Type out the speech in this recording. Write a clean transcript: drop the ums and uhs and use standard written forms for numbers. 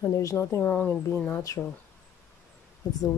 And there's nothing wrong in being natural. It's the